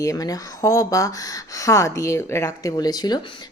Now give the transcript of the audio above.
মানে হ বা হা দিয়ে রাখতে বলেছিল।